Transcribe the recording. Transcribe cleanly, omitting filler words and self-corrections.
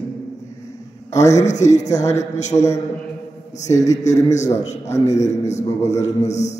Ahirete irtihal etmiş olan sevdiklerimiz var. Annelerimiz, babalarımız,